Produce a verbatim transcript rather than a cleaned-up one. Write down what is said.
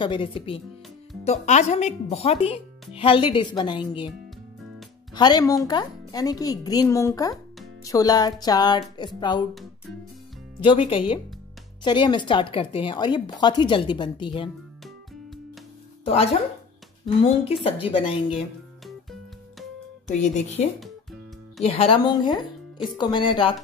Recipe. तो आज हम एक बहुत ही हेल्दी डिश बनाएंगे, हरे मूंग का, यानी कि ग्रीन मूंग का छोला, चाट, स्प्राउट, जो भी कहिए। चलिए हम स्टार्ट करते हैं और ये बहुत ही जल्दी बनती है। तो आज हम मूंग की सब्जी बनाएंगे। तो ये देखिए, ये हरा मूंग है, इसको मैंने रात